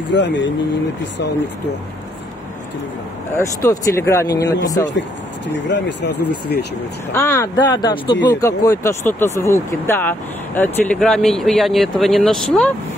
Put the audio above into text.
Телеграме не написал никто. В Телеграме. Что в Телеграме не написал? Обычно в Телеграме сразу высвечивает. Что А, да, что был какой-то что-то звуки. Да, в Телеграме я этого не нашла.